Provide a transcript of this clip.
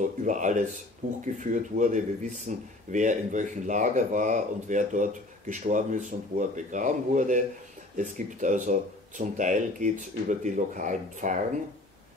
Über alles Buch geführt wurde. Wir wissen, wer in welchem Lager war und wer dort gestorben ist und wo er begraben wurde. Es gibt also, zum Teil geht es über die lokalen Pfarren.